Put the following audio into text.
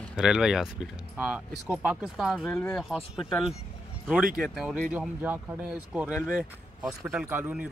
Railway hospital. हाँ, इसको Pakistan railway hospital Rohri कहते हैं। और ये जो हम जहाँ खड़े हैं इसको railway hospital colony.